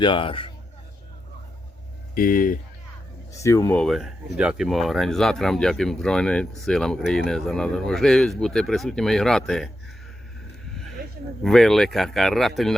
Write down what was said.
Пляж. І всі умови. Дякуємо організаторам, дякуємо Збройним силам України за надану можливість бути присутніми і грати. Велика карательна.